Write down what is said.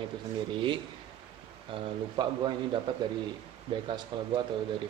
Itu sendiri. Lupa gue ini dapat dari BK sekolah gue atau dari.